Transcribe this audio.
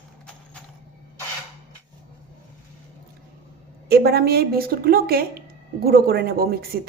এবার আমি এই বিস্কুটগুলোকে গুঁড়ো করে নেব মিক্সিতে।